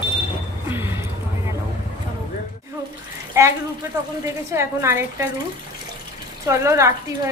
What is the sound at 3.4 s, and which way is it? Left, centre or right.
A woman's voice, centre.